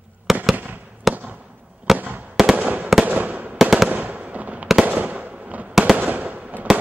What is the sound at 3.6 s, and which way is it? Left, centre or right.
Fireworks, centre.